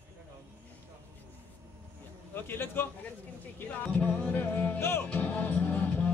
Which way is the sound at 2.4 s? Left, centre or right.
Left.